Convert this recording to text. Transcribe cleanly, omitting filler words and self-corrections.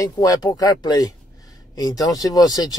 Com Apple CarPlay. Então, se você